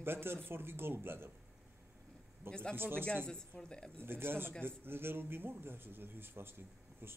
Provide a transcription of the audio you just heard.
Better for the gallbladder. But if he's Yes, and for the fasting, gases, for the gas, stomach gas. There will be more gases if he's fasting because.